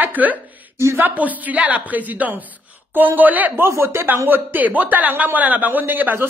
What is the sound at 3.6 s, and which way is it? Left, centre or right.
Speech, right.